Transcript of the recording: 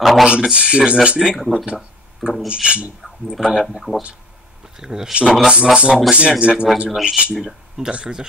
А может быть, ферзь h3 какой-то промежуточный непонятный ход. Чтобы на слон b7 взять ладью на g4. Да, ферзь.